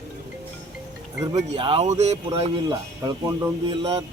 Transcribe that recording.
ಅದ್ರ ಬಗ್ಗೆ ಯಾವುದೇ ಪುರಾವೆ ಇಲ್ಲ, ಕಳ್ಕೊಂಡೊಂದು ಇಲ್ಲ.